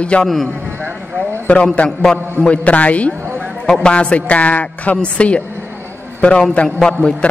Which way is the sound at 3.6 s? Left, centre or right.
Centre.